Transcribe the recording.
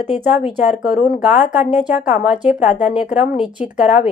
विचार करून गाळ काढण्याच्या कामाचे प्राधान्यक्रम निश्चित करावे.